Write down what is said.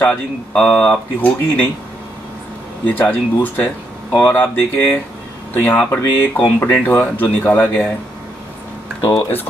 Charging आपकी होगी ही नहीं, ये चार्जिंग बूस्ट है। और आप देखें तो यहाँ पर भी एक कंपोनेंट है जो निकाला गया है, तो इसको।